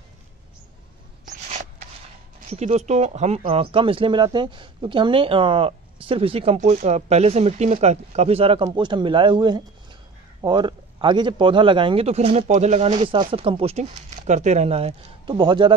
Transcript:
क्योंकि दोस्तों हम कम इसलिए मिलाते हैं क्योंकि हमने सिर्फ इसी कंपोस्ट पहले से मिट्टी में काफ़ी सारा कंपोस्ट हम मिलाए हुए हैं और आगे जब पौधा लगाएंगे तो फिर हमें पौधे लगाने के साथ साथ कंपोस्टिंग करते रहना है, तो बहुत ज़्यादा।